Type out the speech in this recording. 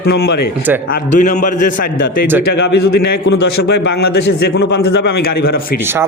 নম্বরে আর 2 নম্বরে যে 4 দাঁত, এই দুইটা গাভী যদি নেয় কোনো দর্শক ভাই বাংলাদেশে যে কোনো প্রান্তে যাবে, আমি গাড়ি ভাড়া ফ্রি।